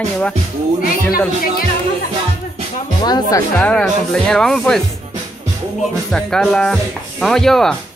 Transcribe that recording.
Año va. Vamos a sacar a la cumpleañera. Vamos pues. Vamos a sacarla. Vamos, yo va.